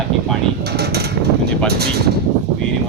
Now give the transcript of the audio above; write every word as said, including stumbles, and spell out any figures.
की पाणी म्हणजे बदली विहिरीमध्ये.